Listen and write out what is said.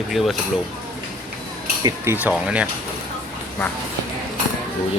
เรียกว่าสำโรง ปิดตี 2แล้วเนี่ย มา ดู